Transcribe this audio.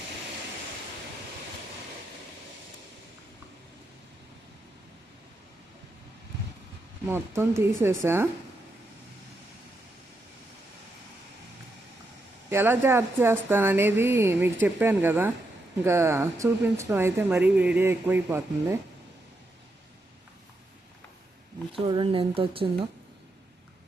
మొత్తం తీసేసా. ఎలా జాగ్రత్త చేస్తాననేది మీకు చెప్పాను కదా, ఇంకా చూపించడం అయితే మరీ వీడియో ఎక్కువైపోతుంది. చూడండి ఎంత వచ్చిందో.